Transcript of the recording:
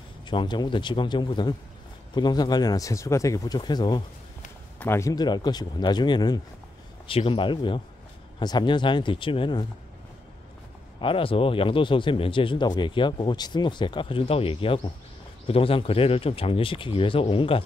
중앙정부든 지방정부든 부동산 관련한 세수가 되게 부족해서 많이 힘들어할 것이고, 나중에는 지금 말고요, 한 3년 4년 뒤쯤에는 알아서 양도소득세 면제해준다고 얘기하고 취등록세 깎아준다고 얘기하고 부동산 거래를 좀 장려시키기 위해서 온갖